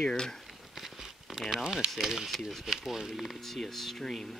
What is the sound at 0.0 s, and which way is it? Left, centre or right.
Speech, centre.